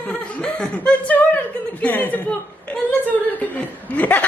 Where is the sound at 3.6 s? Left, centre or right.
Left.